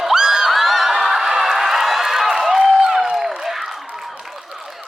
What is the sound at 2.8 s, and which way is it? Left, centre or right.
Music, right.